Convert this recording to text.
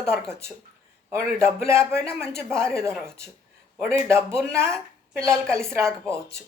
దొరకచ్చు, ఒకడికి డబ్బు లేకపోయినా మంచి భార్య దొరకచ్చు, ఒకడికి డబ్బున్నా పిల్లలు కలిసి రాకపోవచ్చు.